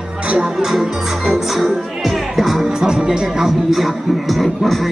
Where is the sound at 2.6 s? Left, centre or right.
Centre.